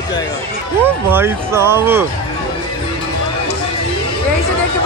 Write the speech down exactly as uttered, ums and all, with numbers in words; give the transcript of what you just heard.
जाएगा। ओ भाई साहब। यही से देख के।